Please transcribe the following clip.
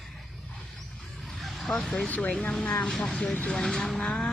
ก็สวยๆงามๆผักสวยๆงา